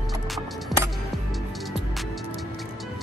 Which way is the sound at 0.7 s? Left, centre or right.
Centre.